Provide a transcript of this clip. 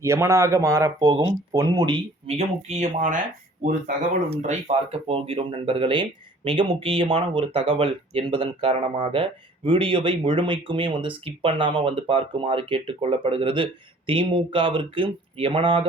யமனாக மாறப்போகும் பொன்முடி மிக முக்கியமான ஒரு தகவல் ஒன்றை பார்க்க போகிறோம் நண்பர்களே. மிக முக்கியமான ஒரு தகவல் என்பதன் காரணமாக வீடியோவை முழுமைக்குமே ஸ்கிப் பண்ணாம பார்க்குமாறு கேட்டுக்கொள்ளப்படுகிறது. திமுகவிற்கு யமனாக.